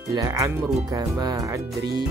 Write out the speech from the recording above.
La'amruka ma adri.